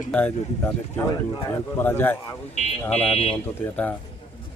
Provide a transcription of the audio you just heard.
যদি তাদেরকে একটু হেল্প করা যায়, তাহলে আমি অন্তত এটা।